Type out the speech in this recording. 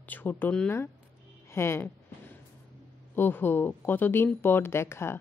ছোটন না? হ্যাঁ। ওহো, কতদিন পর দেখা।